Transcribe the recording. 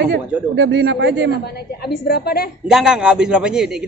Aja? Bukan jodoh. Udah beliin apa aja emang? Apaan aja? Abis berapa deh? Enggak habis berapanya.